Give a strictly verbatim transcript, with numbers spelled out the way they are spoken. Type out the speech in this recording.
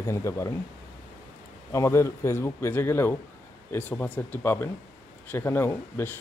দেখে নিতে পারেন। আমাদের ফেসবুক পেজে গেলেও এই সোফা সেটটি পাবেন, সেখানেও বেশ।